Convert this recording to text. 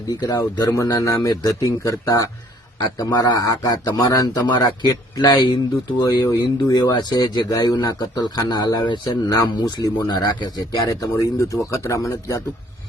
દીકરાઓ ધર્મના નામે ધતિંગ કરતા આ તમારા આકા તમારા ને તમારા કેટલાય હિન્દુ એવા છે જે ગાયોના કતલખાના હલાવે છે, નામ મુસ્લિમોના રાખે છે. ત્યારે તમારું હિન્દુત્વ ખતરામાં નથી જતું?